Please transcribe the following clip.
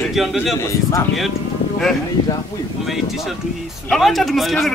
Ukiangalia kwa system yetu umeitisha tu hii suruali. Acha tumsikize.